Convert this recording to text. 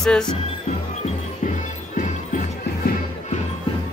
Is.